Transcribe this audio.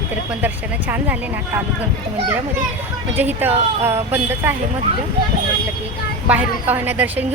तरी पण दर्शन छान झाले ना. आता आलो गणपती मंदिरामध्ये, म्हणजे इथं बंदच आहे मधलं, पण म्हटलं की बाहेरून का होईना दर्शन घेऊ.